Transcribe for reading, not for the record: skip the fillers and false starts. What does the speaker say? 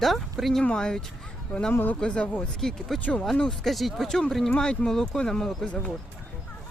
Да? Приймають на молокозавод? Скільки? По чому? А ну скажіть, по чому приймають молоко на молокозавод?